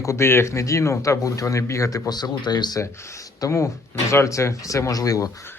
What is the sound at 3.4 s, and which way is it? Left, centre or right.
A man's voice, left.